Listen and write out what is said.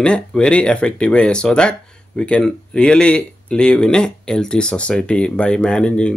In a very effective way, so that we can really live in a healthy society by managing.